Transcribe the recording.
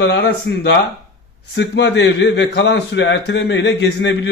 Arasında sıkma devri ve kalan süre erteleme ile gezinebiliyorsunuz.